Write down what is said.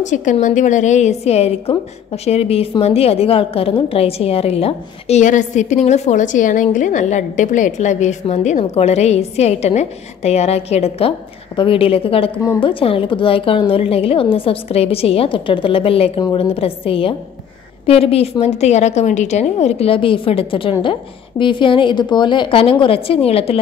Chicken മന്തി വളരെ easy ആയിരിക്കും, പക്ഷേ ഒരു ബീഫ് മന്തി അധികം ആൾക്കാരൊന്നും ട്രൈ ചെയ്യാറില്ല. ഈ റെസിപ്പി നിങ്ങൾ ഫോളോ ചെയ്യുകയാണെങ്കിൽ നല്ല അടിപൊളിയായിട്ടുള്ള ബീഫ് മന്തി നമുക്ക് വളരെ ഈസി ആയിട്ട് തന്നെ തയ്യാറാക്കിയെടുക്കാം. അപ്പോൾ വീഡിയോയിലേക്ക് കടക്കും മുമ്പ് ചാനൽ പുതുതായി കാണുന്നവരുണ്ടെങ്കിൽ ഒന്ന് സബ്സ്ക്രൈബ് ചെയ്യുക, തൊട്ടടുത്തുള്ള ബെല്ലൈക്കൺ കൂടെ ഒന്ന് പ്രസ് ചെയ്യുക. ഇപ്പോൾ ഈ ഒരു ബീഫ് മന്തി തയ്യാറാക്കാൻ വേണ്ടിയിട്ടാണ് 1 കിലോ ബീഫ് എടുത്തിട്ടുണ്ട്. ബീഫ് ഞാൻ ഇതുപോലെ കനം കുറച്ച് നീളത്തിലുള്ള